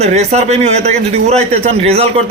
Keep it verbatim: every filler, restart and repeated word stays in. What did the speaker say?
Racer প্রেমী হয়ে থাকেন, যদি উড়াইতে চান, রেজাল্ট করতে।